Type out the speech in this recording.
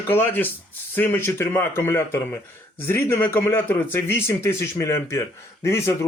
Шоколаді з цими чотирма акумуляторами. З рідними акумуляторами це 8000 мА. Дивіться, друзі.